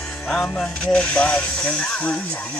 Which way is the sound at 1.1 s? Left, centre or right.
Centre.